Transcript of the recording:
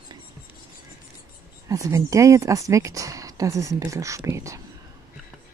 Also wenn der jetzt erst weckt, das ist ein bisschen spät.